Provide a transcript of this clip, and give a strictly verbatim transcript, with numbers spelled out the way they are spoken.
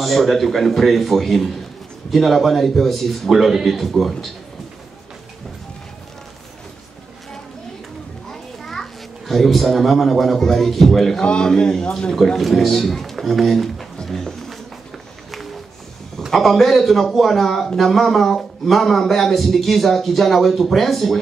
So that you can pray for him. Jina la Bwana lipewe sifa. Glory be to God. Karibu sana mama, na Bwana kubariki. Welcome, Mami. God bless you. Amen. Amen. Hapa mbele tunakuwa na, na mama mama ambaye amesindikiza kijana wetu Prince.